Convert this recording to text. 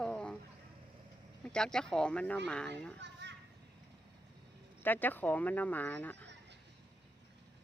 รู้จักเจ้าของมันเนาะหมาเนาะ จักเจ้าของมันเนาะหมาเนาะ